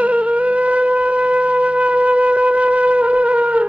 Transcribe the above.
(no speech)